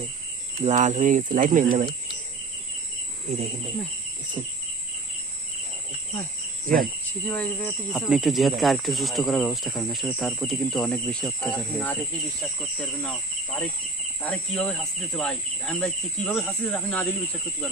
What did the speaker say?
লাল হয়ে গেছে। লাইট মেরেন না ভাই, এই দেখেন ভাই, দেখছেন? আপনি একটু জিহাদকে আরেকটু সুস্থ করার ব্যবস্থা করেন, আসলে তার প্রতি কিন্তু অনেক বেশি অত্যাচার হয়েছে। না দেখে বিশ্বাস করতে পারবেন না। তারে কিভাবে শাস্তি দিতে ভাই, রায়হান ভাই কিভাবে শাস্তি দিতে আপনি না দিলে বিশ্বাস করতে পারবেন।